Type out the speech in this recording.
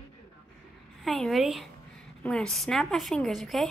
Alright, you ready? I'm gonna snap my fingers, okay?